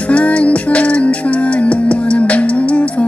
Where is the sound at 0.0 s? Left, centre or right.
Left.